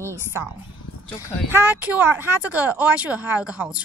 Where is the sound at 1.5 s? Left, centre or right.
Centre.